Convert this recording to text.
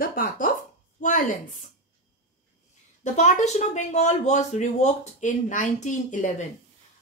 The path of violence. The partition of Bengal was revoked in 1911.